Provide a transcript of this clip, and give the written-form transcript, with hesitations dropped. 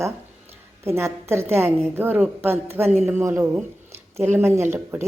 പിന്നെ അത്ര തേങ്ങയ്ക്ക് ഒരു 10-12 മുളകും തെല്ല് മഞ്ഞളുടെ പൊടി.